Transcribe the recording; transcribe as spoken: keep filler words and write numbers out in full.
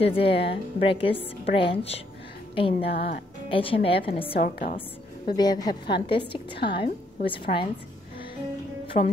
To the Breakers branch in uh, H M F and the Circles. We have had a fantastic time with friends from.